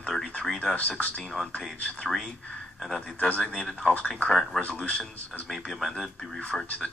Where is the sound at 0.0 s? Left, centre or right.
Centre.